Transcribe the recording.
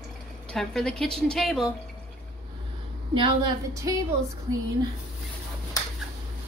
Time for the kitchen table. Now that the table's clean,